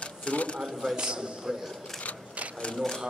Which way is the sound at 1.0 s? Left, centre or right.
Right.